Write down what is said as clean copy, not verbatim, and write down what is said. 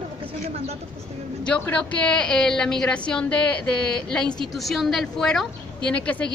Revocación de mandato posteriormente. Yo creo que la migración de la institución del fuero tiene que seguir.